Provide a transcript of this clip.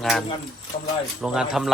งาน โรงงานทำลาย โรงงานทำ